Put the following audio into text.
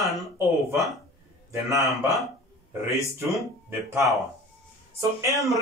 1 over the number raised to the power. So m.